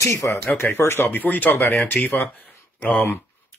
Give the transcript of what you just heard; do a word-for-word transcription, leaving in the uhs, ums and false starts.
Okay, first off, before you talk about Antifa, um,